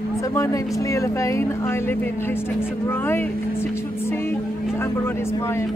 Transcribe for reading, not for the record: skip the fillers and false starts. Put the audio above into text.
So my name's Leah Levain. I live in Hastings and Rye constituency. So Amber Rudd is my